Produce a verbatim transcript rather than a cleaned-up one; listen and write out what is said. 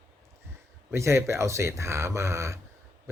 ไม่ใช่ไปเอาเศรษฐามา